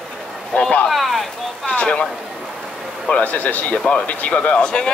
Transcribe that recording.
500，1000啊。好来，谢谢四个包了，你几个个好。